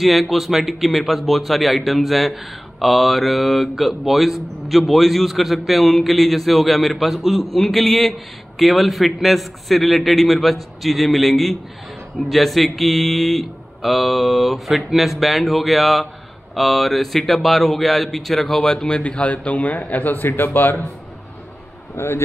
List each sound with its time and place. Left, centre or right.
0.0 s a man's voice: centre
18.7 s a man's voice: centre; by 20.7 s left
21.9 s speech: left